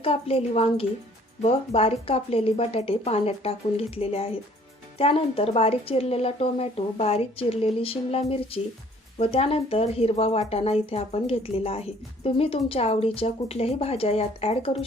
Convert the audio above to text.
कापलेली वांगी व बारीक कापलेली बटाटे पाण्यात टाकून घेतलेले आहेत. त्यानंतर बारीक चिरलेला टोमॅटो, बारीक चिरलेली शिमला मिरची व त्यानंतर हिरवा वाटाणा इथे आपण घेतलेला आहे. तुम्ही तुमच्या आवडीच्या कुठल्याही भाज्या यात ॲड करू.